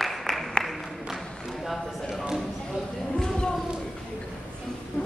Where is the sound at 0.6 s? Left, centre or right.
Centre.